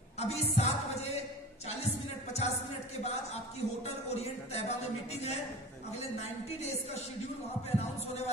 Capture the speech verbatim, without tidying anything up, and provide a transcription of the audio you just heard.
अभी सात बजे चालीस मिनट पचास मिनट के बाद आपकी होटल ओरिएंट तैयबा में मीटिंग है। अगले नब्बे डेज का शेड्यूल वहां पे अनाउंस होने वाला।